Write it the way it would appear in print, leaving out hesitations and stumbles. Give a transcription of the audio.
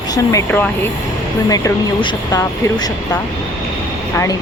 Option metro आहे, तुम्ही मेट्रोने येऊ शकता, फिरू शकता आणि.